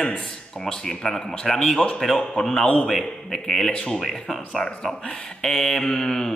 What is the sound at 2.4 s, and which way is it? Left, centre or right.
A man's voice, centre.